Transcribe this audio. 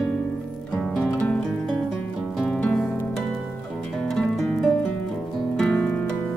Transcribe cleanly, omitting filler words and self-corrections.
(no speech)